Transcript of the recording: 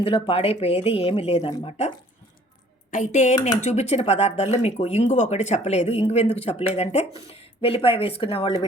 ఇందులో పాడైపోయేది ఏమీ లేదనమాట. అయితే నేను చూపించిన పదార్థాల్లో మీకు ఇంగువ ఒకటి చెప్పలేదు. ఇంగువ ఎందుకు చెప్పలేదంటే వెల్లిపాయ వేసుకున్న వాళ్ళు.